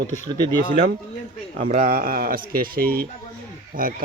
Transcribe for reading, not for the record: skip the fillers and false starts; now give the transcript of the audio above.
প্রতিশ্রুতি দিয়েছিলাম, আমরা আজকে সেই।